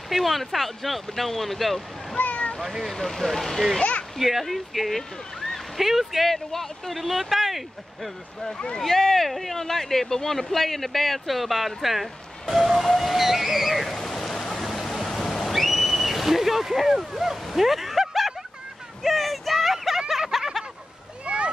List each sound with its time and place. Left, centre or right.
0.1 s speech: centre
2.1 s a sound: left
2.6 s speech: centre
2.9 s speech: centre
4.2 s speech: centre
5.8 s speech: centre
6.2 s speech: centre
6.9 s speech: centre
8.5 s speech: left
8.8 s speech: centre
13.9 s a sound: centre
17.6 s speech: centre
19.0 s a sound: centre
21.3 s a sound: right